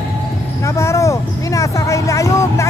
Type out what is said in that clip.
Navarro, pinasa kay Layog.